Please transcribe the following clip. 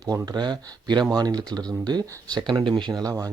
போன்ற பிற மாநிலத்திலிருந்து செகண்ட் ஹேண்டு மிஷினெல்லாம் வாங்கி.